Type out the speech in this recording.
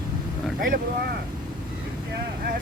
கையில் போடுவான்.